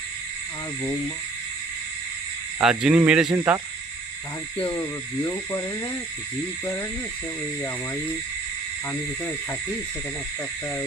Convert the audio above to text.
আর বৌমা। আর যিনি মেরেছেন তার? তার কেউ বিয়েও করে না, কিছুই করে না। সে ওই আমারই, আমি যেখানে থাকি সেখানে একটা একটা।